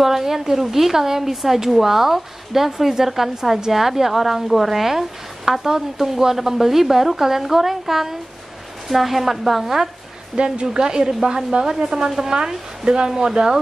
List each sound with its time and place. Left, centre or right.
0.0 s speech: centre
10.3 s a woman's voice: right